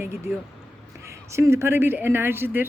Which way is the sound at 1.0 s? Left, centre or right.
Right.